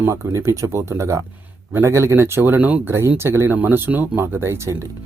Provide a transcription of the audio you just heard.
మాకు వినిపించబోతుండగా వినగలిగిన చెవులను, గ్రహించగలిగిన మనసును మాకు దయచేయండి.